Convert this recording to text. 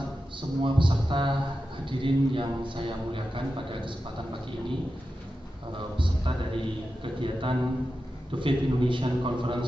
Semua peserta hadirin yang saya muliakan pada kesempatan pagi ini, peserta dari kegiatan The Fifth Indonesian Conference.